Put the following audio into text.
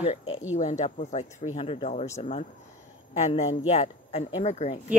You end up with like $300 a month. And then yet an immigrant.